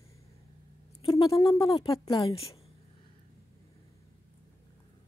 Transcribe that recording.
Durmadan lambalar patlıyor.